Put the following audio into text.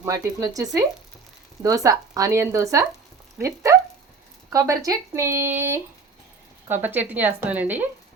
మా టిఫిన్ వచ్చేసి dosa, onion dosa with కొబ్బరి చట్నీ. కొబ్బరి చట్నీ చేస్తున్నానండి.